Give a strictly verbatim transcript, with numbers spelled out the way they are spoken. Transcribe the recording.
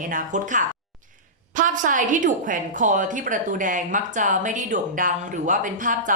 อนาคตค่ะ ภาพชายที่ถูกแขวนคอที่ประตูแดงมักจะไม่ได้โด่งดัง หรือว่าเป็นภาพจำ